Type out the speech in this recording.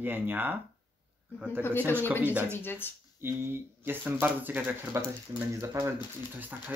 Dlatego ciężko widać. Widzieć. I jestem bardzo ciekaw, jak herbata się w tym będzie zaparzać, bo to jest taka.